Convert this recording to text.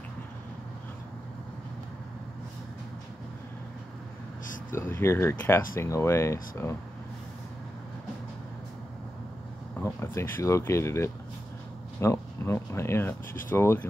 Still hear her casting away, so. Oh, I think she located it. Nope, nope, not yet. She's still looking.